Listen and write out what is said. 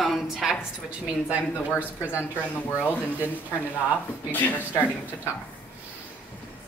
Phone text, which means I'm the worst presenter in the world and didn't turn it off before starting to talk.